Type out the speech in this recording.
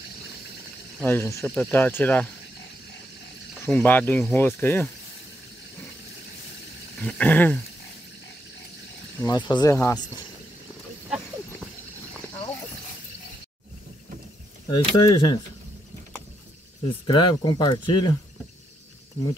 Aí, gente, deixa eu apertar, tirar chumbado em rosca aí. Nós fazer rastro. É isso aí, gente. Se inscreve, compartilha. Muito.